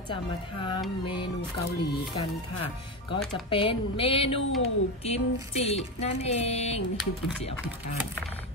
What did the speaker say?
จะมาทำเมนูเกาหลีกันค่ะ ก็จะเป็นเมนูกิมจินั่นเองนี่กิมจิเอาผิดข้าง